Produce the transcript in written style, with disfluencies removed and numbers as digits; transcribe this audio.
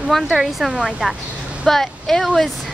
1:30, something like that. But it was